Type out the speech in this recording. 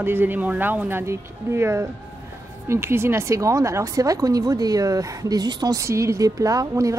Des éléments là, on a une cuisine assez grande. Alors c'est vrai qu'au niveau des ustensiles, des plats, on est